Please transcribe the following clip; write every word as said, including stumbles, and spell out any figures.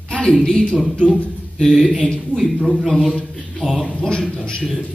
Elindítottuk egy új programot a vasutas.